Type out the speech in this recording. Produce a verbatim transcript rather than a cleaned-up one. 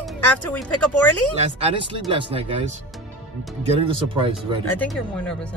After we pick up Orly? Last, I didn't sleep last night, guys. Getting the surprise ready. I think you're more nervous.